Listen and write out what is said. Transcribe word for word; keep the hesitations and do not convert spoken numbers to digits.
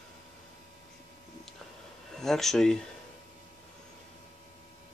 Actually,